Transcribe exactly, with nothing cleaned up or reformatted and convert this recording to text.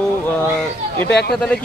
এটা একটা তাহলে।